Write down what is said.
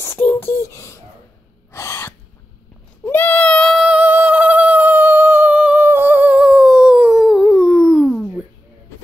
Stinky. No!